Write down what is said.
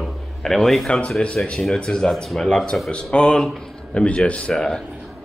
And then when you come to this section, you notice that my laptop is on. Let me just